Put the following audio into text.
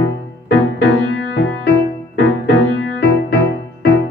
(no speech)